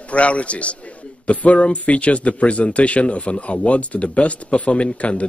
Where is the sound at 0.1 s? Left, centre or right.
Left.